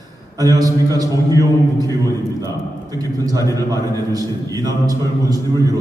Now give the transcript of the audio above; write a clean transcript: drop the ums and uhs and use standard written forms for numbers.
안녕하십니까. 정희용 국회의원입니다. 뜻깊은 자리를 마련해 주신 이남철 군수님을 비롯.